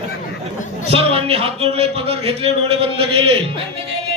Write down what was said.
सर्वांनी हात जोडले, पदर घेतले, डोळे बंद केले. बंद केले.